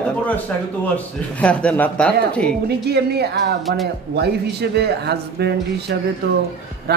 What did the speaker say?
বড় আসছে, আগে তো ও আসছে। না, তা তো ঠিক। উনি কি এমনি মানে ওয়াইফ হিসেবে, হাজবেন্ড হিসাবে তো।